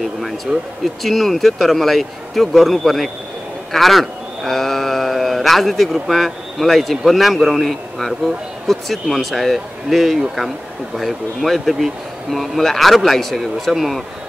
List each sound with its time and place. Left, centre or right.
0.0 s speech: centre